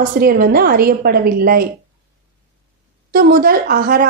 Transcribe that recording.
ஆசிரியர் வந்து அறியப்படவில்லை. முதல் அகர.